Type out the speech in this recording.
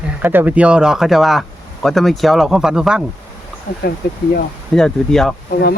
เขาจะไปเที่ยวดอก เขาจะว่า ก็จะไม่เขียวเราความฝันสู่ฟัง เขาจะไปเที่ยว เขาจะไปเที่ยว เพราะว่า